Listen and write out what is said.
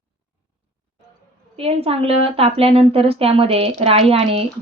तेल चांगलं तापल्यानंतरच त्यामध्ये राई आणि